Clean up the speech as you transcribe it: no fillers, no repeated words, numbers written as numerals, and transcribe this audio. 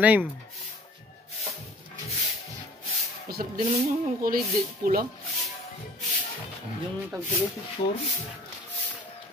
Name. Masarap din naman yung kulay pula. Yung tag 3 4.